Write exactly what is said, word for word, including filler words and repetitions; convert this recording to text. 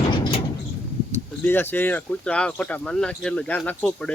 બીજા શેરીના કૂતરા આવે, ખોટા માન નાખે, એટલે ધ્યાન રાખવું પડે.